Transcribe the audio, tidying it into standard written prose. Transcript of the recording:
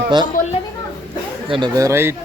അപ്പം കണ്ടോ, വെറൈറ്റി.